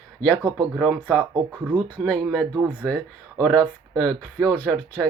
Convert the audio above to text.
Jako pogromca okrutnej meduzy oraz krwiożerczego.